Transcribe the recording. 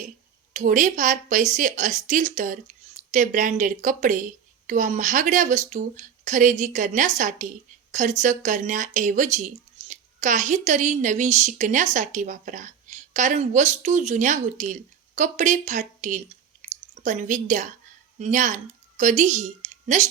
थोडेफार पैसे असतील तर ते ब्रँडेड कपडे किंवा महागड्या वस्तू खरेदी करण्यासाठी खर्च करण्याऐवजी काहीतरी नवीन शिकण्यासाठी वापरा. कारण वस्तू जुन्या होतील, कपडे फाटतील, पण विद्या, ज्ञान कधीही नष्ट.